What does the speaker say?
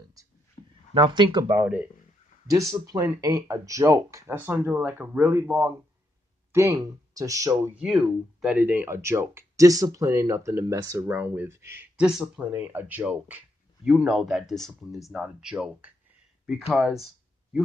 Now think about it. Discipline ain't a joke. That's why I'm doing like a really long thing to show you that it ain't a joke. Discipline ain't nothing to mess around with. Discipline ain't a joke. You know that discipline is not a joke because you